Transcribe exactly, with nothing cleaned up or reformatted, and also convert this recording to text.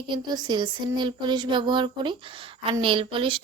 কিন্তু সিলসের nail polish ব্যবহার করি। আর নেল পলিশ।